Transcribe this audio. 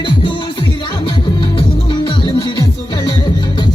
ശ്രീരാമൻ മൂന്നും നാലും ശിരസുകള്.